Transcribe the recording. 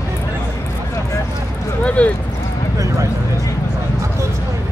Really?